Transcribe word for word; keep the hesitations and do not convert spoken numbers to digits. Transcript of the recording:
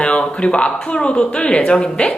그리고 앞으로도 뜰 예정인데.